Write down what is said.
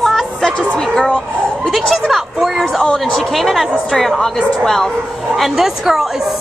Such a sweet girl. We think she's about 4 years old, and she came in as a stray on August 12th. And this girl is